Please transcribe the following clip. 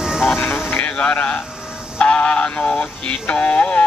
抜け殻あの人。